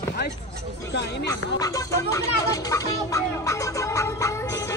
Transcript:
Ai, caí minha mão. Eu vou gravar pro.